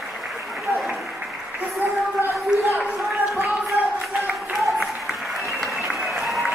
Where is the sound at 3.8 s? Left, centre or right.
Right.